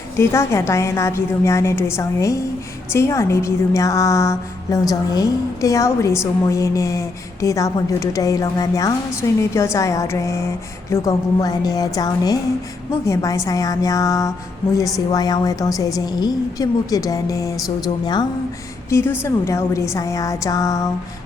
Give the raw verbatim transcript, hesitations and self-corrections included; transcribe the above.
ဒေသခံတိုင်းရင်းသားပြည်သူများနှင့်တွေ့ဆုံ၍ကျေးရွာနေပြည်သူများအားလုံခြုံရေးတရားဥပဒေစိုးမိုးရေးနှင့်ဒေသဖွံ့ဖြိုးတိုးတက်ရေးလုပ်ငန်းများဆွေးနွေးပြောကြားရာတွင်လူကုန်ကူးမှုအန္တရာယ်အကြောင်းနှင့်မှုခင်းပိုင်းဆိုင်ရာများမူးယစ်ဆေးဝါးရောင်းဝယ်သုံးစွဲခြင်း၏ပြစ်မှုပြစ်ဒဏ်နှင့်ဆိုးကျိုးများပြည်သူ့စစ်မှုထမ်းဥပဒေဆိုင်ရာအကြောင်း။